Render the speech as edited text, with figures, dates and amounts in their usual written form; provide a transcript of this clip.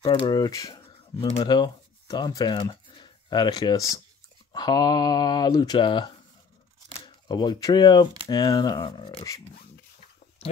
Barbaroach, Moonlit Hill, Donphan, Atticus, Hawlucha, a Wugtrio, and Armarouge.